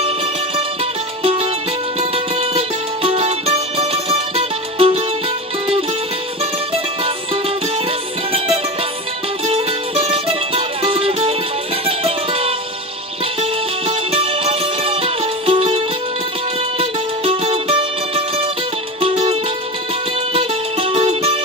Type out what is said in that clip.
(no speech)